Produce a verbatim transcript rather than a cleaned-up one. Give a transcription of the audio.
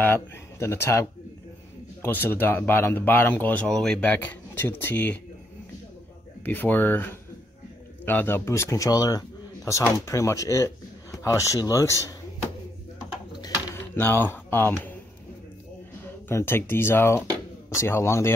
Then the top goes to the bottom. The bottom goes all the way back to the T before uh, the boost controller. That's how pretty much it, how she looks. Now, um, I'm gonna take these out, see how long they